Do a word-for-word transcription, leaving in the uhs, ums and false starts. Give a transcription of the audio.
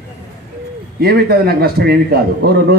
ఏమవుతుంది నాకు నష్టం ఏమి కాదు. ఓ రెండు రోజులు.